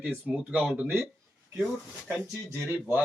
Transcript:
Smooth గా ఉంటుంది. Pure Kanchi zari.